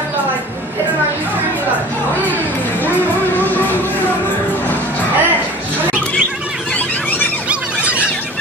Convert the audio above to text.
Like, hit him on U-turn, he like, and then.